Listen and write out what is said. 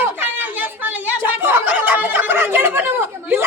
చెప్పు, ఒక్కరు తప్పితే ఒక్కరు చెడిపోయినాము.